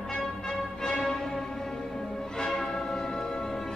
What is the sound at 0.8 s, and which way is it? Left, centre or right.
Music, centre.